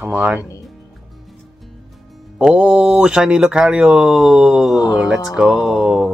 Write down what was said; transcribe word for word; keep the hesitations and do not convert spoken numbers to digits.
Come on. Shiny. Oh, shiny Lucario! Let's go.